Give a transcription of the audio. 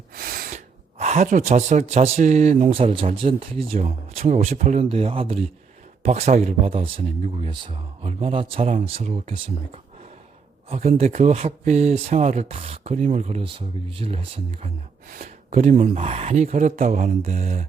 아주 자식 농사를 잘 지은 택이죠. 1958년도에 아들이 박사학위를 받았으니 미국에서 얼마나 자랑스러웠겠습니까? 아, 근데 그 학비 생활을 다 그림을 그려서 유지를 했으니까요. 그림을 많이 그렸다고 하는데.